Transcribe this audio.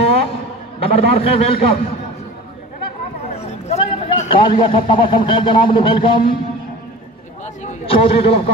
नंबरदार साहब welcome. काजी असद तबस्सुम साहब जनाब welcome. Chaudhary.